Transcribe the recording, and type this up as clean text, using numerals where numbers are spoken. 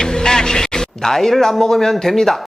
나이를 안 먹으면 됩니다.